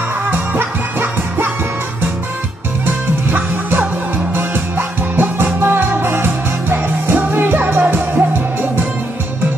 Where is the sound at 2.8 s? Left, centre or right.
Right.